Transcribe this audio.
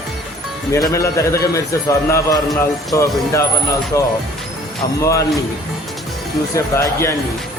మిలమిల దగదగ మెరిసే స్వర్ణాభరణాలతో, వెండాభరణాలతో అమ్మవారిని చూసే భాగ్యాన్ని.